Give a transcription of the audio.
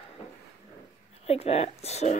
Like that, so.